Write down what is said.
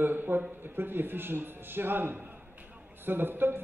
Quite pretty efficient Sheran, son of Top.